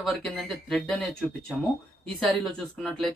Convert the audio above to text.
వరకు ఏంటంటే థ్రెడ్ అనేది చూపించాము. ఈ శారీలో చూసుకున్నట్లయితే.